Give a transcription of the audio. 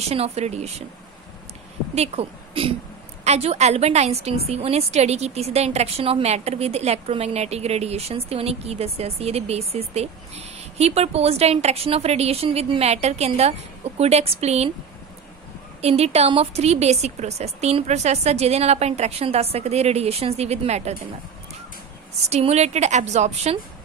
Of radiation. دیکھو، ایہہ جو البرٹ آئن سٹائن سی، اوہنے سٹڈی کیتی سی the interaction of matter with electromagnetic radiations, تے اوہنے کی دسیا سی ایہدے بیسس تے؟ He proposed the interaction of radiation with matter, کہندا could explain in the term of three basic process. تن پراسیس آ جیہدے نال آپاں انٹریکشن دس سکدے ریڈی ایشنز دی ود میٹر دے نال: سٹیمولیٹڈ ایبزورپشن۔